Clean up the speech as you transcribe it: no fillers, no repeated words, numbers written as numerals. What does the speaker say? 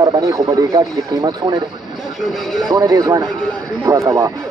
باندې، خو په دې کټ کې قیمت څونه دی؟ څونه دی ځوانه؟ 200.